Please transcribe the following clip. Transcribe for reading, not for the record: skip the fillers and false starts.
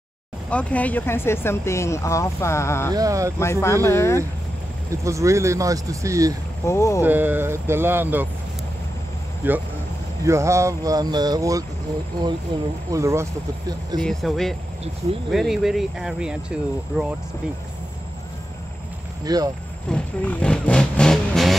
Okay, you can say something of Yeah, it was my farmer. It was really nice to see the land of you have and all the rest of the This a It's really very very area to road speaks to tree.